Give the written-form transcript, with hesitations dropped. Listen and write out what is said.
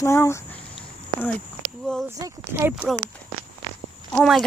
Now, I'm like, whoa, it's like a tightrope. Oh my god.